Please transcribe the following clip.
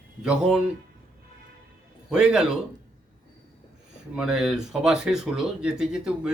যখন হয়ে গেল, মানে সভা শেষ হলো, যেতে যেতে।